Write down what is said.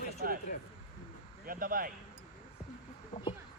Що не треба. И отдавай.